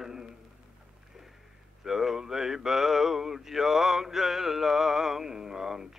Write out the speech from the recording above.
So they both jogged along.